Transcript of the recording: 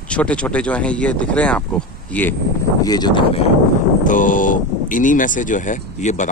छोटे छोटे जो हैं ये दिख रहे हैं आपको, ये जो दिख रहे हैं, तो इन्हीं में से जो है ये बादाम।